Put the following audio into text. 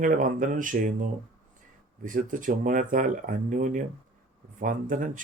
നിങ്ങളെ വന്ദനം ചെയ്യുന്നു. വിശുദ്ധ ചുംബനത്താൽ അന്യോന്യം വന്ദനം.